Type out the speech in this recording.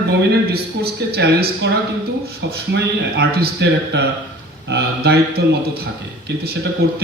Dominant ডিসকোর্সকে challenge করা কিন্তু সবসময় আর্টিস্টদের একটা দায়িত্বর মতো থাকে, কিন্তু সেটা করতে।